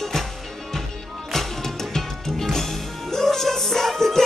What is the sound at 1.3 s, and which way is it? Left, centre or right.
Music, centre.